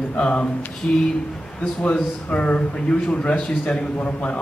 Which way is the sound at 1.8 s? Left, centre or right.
Left.